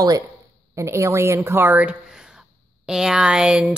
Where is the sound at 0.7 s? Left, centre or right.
Right.